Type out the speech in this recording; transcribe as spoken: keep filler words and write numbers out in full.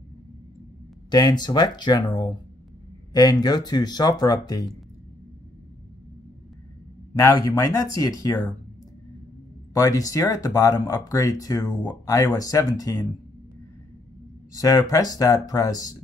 Then select General and go to Software Update. Now you might not see it here, but you see here at the bottom, upgrade to i O S seventeen. So press that, press